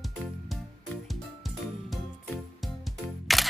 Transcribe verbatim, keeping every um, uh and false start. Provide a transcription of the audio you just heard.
はい、チーズ。